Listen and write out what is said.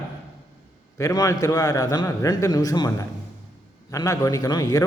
பெருமாள் திருவாராதனம் 2 நிமிஷம் பண்ணார். நல்லா கவனிக்கணும்.